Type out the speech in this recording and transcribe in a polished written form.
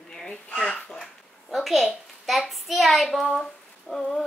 Very careful. Okay, that's the eyeball.